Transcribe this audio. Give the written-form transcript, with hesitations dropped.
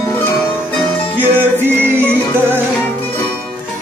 Que a vida.